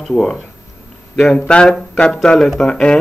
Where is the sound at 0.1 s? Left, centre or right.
Centre.